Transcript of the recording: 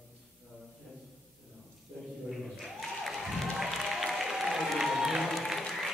Kent Tinnell. Thank you very much.